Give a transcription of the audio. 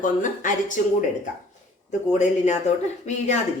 ഒന്ന് അരിച്ചും കൂടെ എടുക്കാം. ഇത് കൂടുതൽ ഇതിനകത്തോട്ട് വീഴാതിരിക്കും.